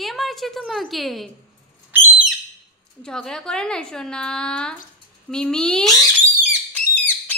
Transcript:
কে মারছে তোমাকে? ঝগড়া করে না সোনা। মিমি।